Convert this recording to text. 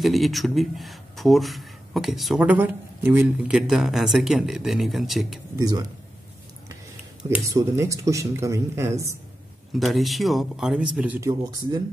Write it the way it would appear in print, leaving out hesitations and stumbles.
It should be 4. Okay, so whatever, you will get the answer key and then you can check this one. Okay, so the next question coming as the ratio of RMS velocity of oxygen.